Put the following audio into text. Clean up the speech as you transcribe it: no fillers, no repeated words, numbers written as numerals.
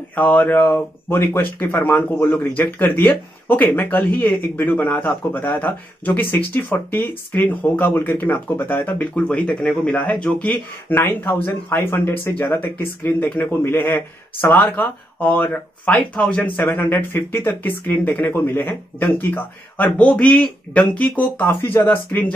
और वो रिक्वेस्ट के फरमान को वो लोग रिजेक्ट कर दिए। ओके, मैं कल ही एक वीडियो बनाया था, आपको बताया था, जो कि 60-40 स्क्रीन होगा बोल करके मैं आपको बताया था, बिल्कुल वही देखने को मिला है, जो कि 9500 से ज्यादा तक की स्क्रीन देखने को मिले हैं सलार का, और 5750 तक की स्क्रीन देखने को मिले हैं डंकी का। और वो भी डंकी को काफी ज्यादा स्क्रीन।